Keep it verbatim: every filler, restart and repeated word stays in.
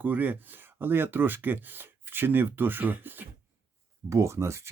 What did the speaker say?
Кури. Але я трошки вчинив то, що Бог нас вчив.